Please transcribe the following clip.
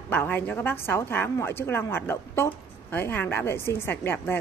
Bảo hành cho các bác 6 tháng, mọi chức năng hoạt động tốt. Đấy, hàng đã vệ sinh sạch đẹp về.